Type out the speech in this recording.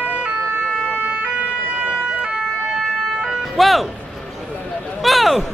Whoa! Whoa!